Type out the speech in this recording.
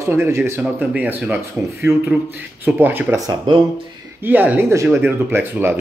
Torneira direcional também é aço inox com filtro, suporte para sabão. E além da geladeira duplex do lado